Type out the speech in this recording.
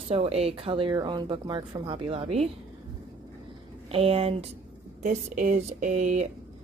Also a color your own bookmark from Hobby Lobby. And this is a